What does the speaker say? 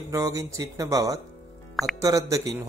රෝගීන් සිටින බවත් අත්වැරැද්දකින්.